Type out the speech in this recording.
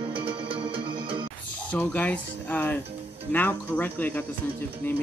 So guys, now correctly I got the scientific name.